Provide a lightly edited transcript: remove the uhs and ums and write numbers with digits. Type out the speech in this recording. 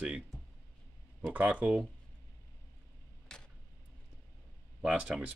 See. Mokako. Last time we